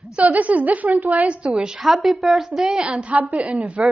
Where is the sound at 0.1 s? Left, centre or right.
Right.